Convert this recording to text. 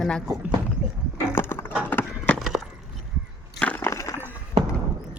నాకు.